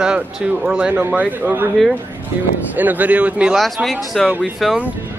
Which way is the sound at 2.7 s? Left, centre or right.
Right.